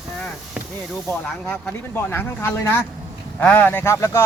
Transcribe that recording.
นี่ดูเบาะหลังครับคันนี้เป็นเบาะหนังทั้งคันเลยนะ นะครับแล้วก็